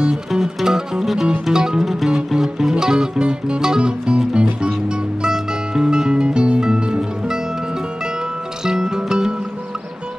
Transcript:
(no speech)